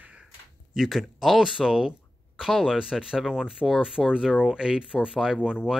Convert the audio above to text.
You can also call us at 714-408-4511.